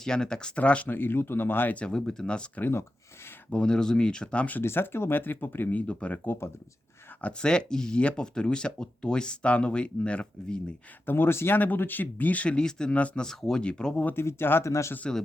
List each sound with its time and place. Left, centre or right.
0.0 s speech: centre
0.9 s speech: left
1.7 s speech: left
3.5 s speech: centre
4.6 s speech: left
5.7 s speech: left
7.2 s speech: left
11.0 s speech: left
11.5 s speech: left; by 14.0 s centre
14.2 s speech: left
14.6 s speech: left